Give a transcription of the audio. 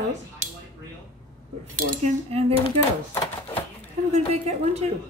Put a fork in, and there we go. And we're going to bake that one too.